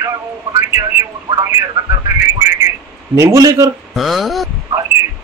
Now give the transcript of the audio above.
वो पता नहीं क्या ये ऊट पटांगी हरकत करते हैं नींबू लेके। नींबू लेकर? हाँ जी।